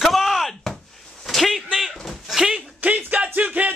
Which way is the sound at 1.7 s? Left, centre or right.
Centre.